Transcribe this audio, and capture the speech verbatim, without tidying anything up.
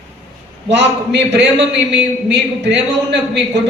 వా మీ ప్రేమ మీ మీ మీకు ప్రేమ ఉన్న మీ కుటుంబ.